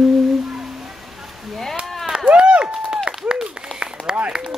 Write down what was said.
Yeah. Woo! All right.